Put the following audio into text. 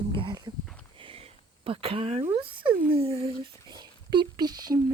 Geldim. Bakar mısınız? Bebişime.